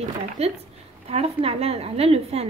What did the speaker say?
فاتت تعرفنا على le.